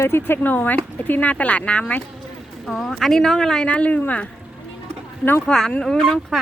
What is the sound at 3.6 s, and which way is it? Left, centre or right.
Speech, left.